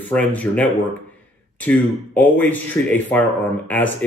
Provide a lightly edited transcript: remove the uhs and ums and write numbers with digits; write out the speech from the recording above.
Friends, your network, to always treat a firearm as